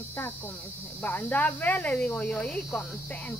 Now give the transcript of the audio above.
Taco, me dice. Va, anda, ve, le digo yo, y contenta.